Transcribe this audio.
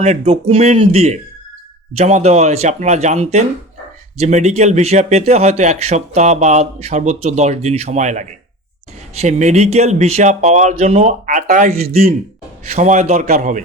Document দিয়ে জমা দেওয়া হয়েছে। আপনারা জানতেন যে মেডিকেল ভিসা পেতে হয়তো এক সপ্তাহ বা সর্বোচ্চ 10 দিন সময় লাগে। সে মেডিকেল ভিসা পাওয়ার জন্য 28 দিন সময় দরকার হবে।